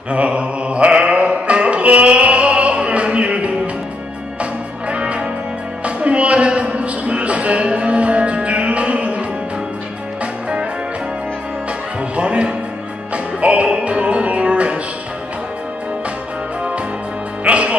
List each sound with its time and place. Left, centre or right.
0.1 s music: right
5.9 s a sound: right
12.2 s music: right
17.5 s music: right